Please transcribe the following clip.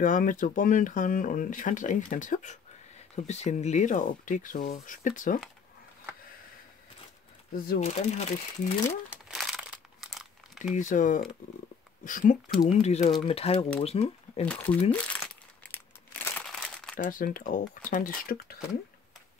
Ja, mit so Bommeln dran und ich fand das eigentlich ganz hübsch. So ein bisschen Lederoptik, so spitze. So, dann habe ich hier diese Schmuckblumen, diese Metallrosen in grün. Da sind auch 20 Stück drin.